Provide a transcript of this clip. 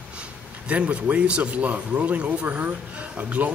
Then with waves of love rolling over her, a glowing